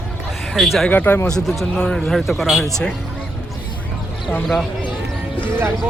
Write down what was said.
এই জায়গাটায় মসজিদের জন্য নির্ধারিত করা হয়েছে। তো আমরা।